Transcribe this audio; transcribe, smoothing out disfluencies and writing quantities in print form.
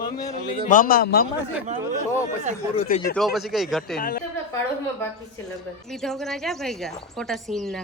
મામા મામા છે તો પછી પૂરું થઈ ગયું, તો પછી કઈ ઘટે નહીં. આપણા પાડોશમાં બાકી છે લગન. લીધા વગર ક્યાં ભાગ્યા ખોટા સીન ના.